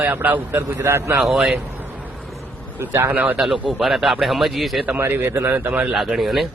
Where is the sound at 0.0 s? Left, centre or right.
Right.